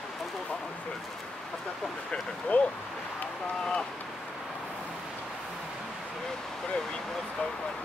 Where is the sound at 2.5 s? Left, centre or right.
Left.